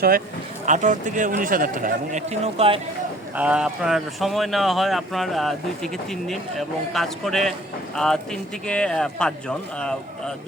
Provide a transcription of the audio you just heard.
হয় 18 থেকে 19 হাজার টাকা এবং একটি নৌকায় আপনার সময় নেওয়া হয় আপনার 2 থেকে 3 দিন এবং কাজ করে 3 থেকে 5 জন।